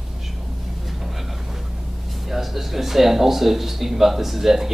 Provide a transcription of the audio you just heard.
Yeah, I was just going to say, I'm also just thinking about this, is that